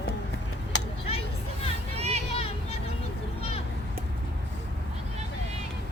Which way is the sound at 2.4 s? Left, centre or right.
Left.